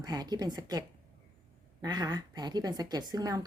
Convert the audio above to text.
แผลที่เป็นสะเก็ด นะคะ แผลที่เป็นสะเก็ดซึ่งแม่ออม